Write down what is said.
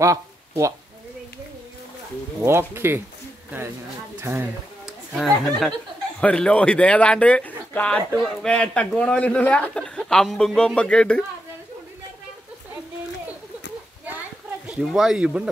വാ പോവാ. ഓക്കെ, ഒരു ലോ ഇതേതാണ്ട് കാട്ട് വേട്ടക്കോണോലുണ്ടല്ല, അമ്പും കൊമ്പൊക്കെ ആയിട്ട്. വൈബുണ്ട്.